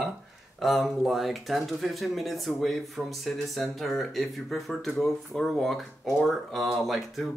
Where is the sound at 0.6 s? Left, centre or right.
Centre.